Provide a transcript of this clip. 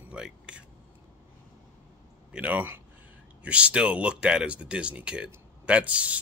Like, you know, you're still looked at as the Disney kid. That's